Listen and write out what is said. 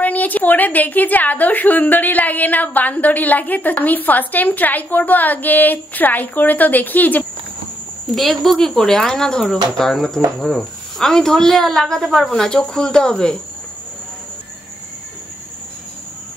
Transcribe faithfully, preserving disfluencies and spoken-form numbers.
নিয়েছি, পরে দেখি যে আদৌ সুন্দরী লাগে না বান্দরী লাগে। তো আমি first time try করব, আগে ট্রাই করে তো দেখি যে দেখবো কি করে। আয়না ধরো। তাই না, তুমি ধরো। আমি ধরলে আর লাগাতে পারবো না, চোখ খুলতে হবে।